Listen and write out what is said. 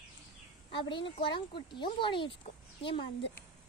அப்படின்னு குரங்குட்டியும் போனிருக்கும் ஏமாந்து.